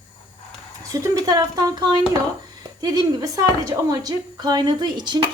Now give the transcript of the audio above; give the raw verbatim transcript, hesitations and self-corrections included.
Sütüm bir taraftan kaynıyor. Dediğim gibi sadece amacı kaynadığı için.